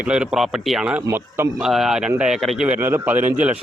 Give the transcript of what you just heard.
ഒരു പ്രോപ്പർട്ടിയാണ്. മൊത്തം 2 ഏക്കറയ്ക്ക് വരുന്നത് 15 ലക്ഷം.